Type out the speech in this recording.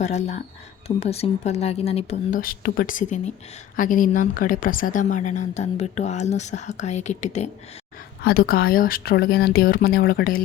ಬರಲ್ಲ. ತುಂಬ ಸಿಂಪಲ್ಲಾಗಿ ನನಗೆ ಬಂದಷ್ಟು ಬಿಡಿಸಿದ್ದೀನಿ. ಹಾಗೆಯೇ ಇನ್ನೊಂದು ಕಡೆ ಪ್ರಸಾದ ಮಾಡೋಣ ಅಂತ ಅಂದ್ಬಿಟ್ಟು ಹಾಲನ್ನು ಸಹ ಕಾಯಕ್ಕಿಟ್ಟಿದ್ದೆ. ಅದು ಕಾಯೋ ಅಷ್ಟರೊಳಗೆ ನಾನು ದೇವ್ರ ಮನೆ ಒಳಗಡೆ.